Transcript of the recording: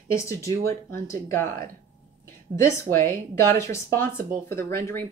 is to do it unto God. This way, God is responsible for the rendering